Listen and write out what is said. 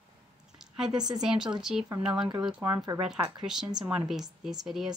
Hi, this is Angela G. from No Longer Lukewarm for Red Hot Christians and Wannabes. These videos